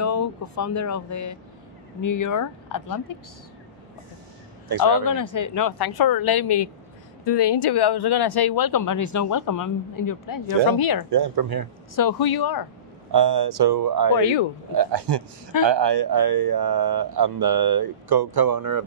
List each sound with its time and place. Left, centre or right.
0.0 s speech: left
4.8 s speech: left
11.1 s speech: right
11.9 s speech: left
13.1 s speech: right